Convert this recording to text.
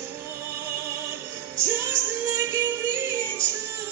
Just like every inch.